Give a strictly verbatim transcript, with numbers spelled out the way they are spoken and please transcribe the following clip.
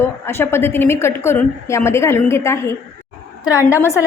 अशा पद्धतीने मी कट करून यामध्ये घालून घेत आहे. तर अंडा मसाला.